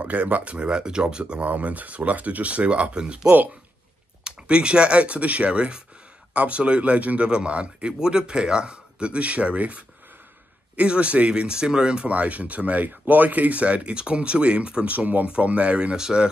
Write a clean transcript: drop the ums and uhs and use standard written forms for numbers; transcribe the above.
Not getting back to me about the jobs at the moment, so we'll have to just see what happens. But big shout out to the sheriff, absolute legend of a man. It would appear that the sheriff is receiving similar information to me. Like he said, it's come to him from someone from their inner circle.